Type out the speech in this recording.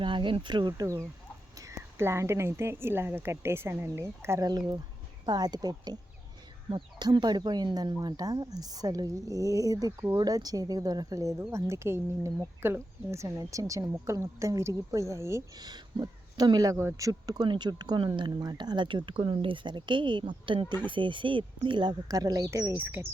Dragon fruit ప్లాంట్ని అయితే ఇలాగ కట్టేశానండి. కర్రలు పాతి పెట్టి మొత్తం పడిపోయిందనమాట. అస్సలు ఏది కూడా చేతికి దొరకలేదు. అందుకే ఇన్ని మొక్కలు చిన్న చిన్న మొక్కలు మొత్తం విరిగిపోయాయి. మొత్తం ఇలాగ చుట్టుకొని చుట్టుకొని ఉందన్నమాట. అలా చుట్టుకొని ఉండేసరికి మొత్తం తీసేసి ఇలాగ కర్రలు అయితే వేసి.